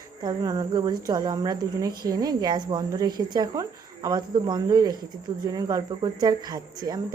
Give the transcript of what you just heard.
তারপর ননদকে বলছি চলো আমরা দুজনে খেয়ে নিই, গ্যাস বন্ধ রেখেছি এখন, আপাতত বন্ধই রেখেছি, দুজনে গল্প করছে আর খাচ্ছি। আমি।